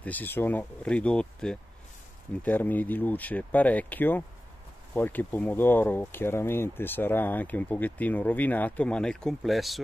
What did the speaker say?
Si sono ridotte in termini di luce parecchio, qualche pomodoro chiaramente sarà anche un pochettino rovinato, ma nel complesso.